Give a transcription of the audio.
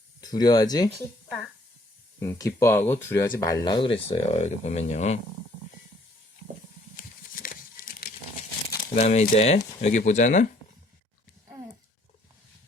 두려워하지? 기뻐. 기뻐하고 두려워하지 말라 그랬어요. 여기 보면요. 그 다음에 이제 여기 보잖아? 응.